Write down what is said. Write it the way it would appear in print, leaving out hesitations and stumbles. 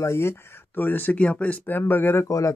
आई है। तो जैसे कि यहाँ पे स्पैम वगैरह कॉल आती।